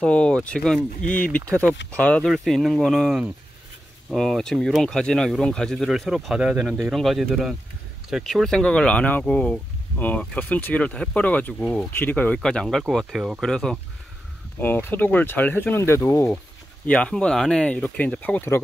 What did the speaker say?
그래서 지금 이 밑에서 받을 수 있는 거는 지금 이런 가지나 이런 가지들을 새로 받아야 되는데, 이런 가지들은 제가 키울 생각을 안 하고 곁순치기를 다 해버려 가지고 길이가 여기까지 안 갈 것 같아요. 그래서 소독을 잘 해주는데도 이 한번 안에 이렇게 이제 파고 들어가.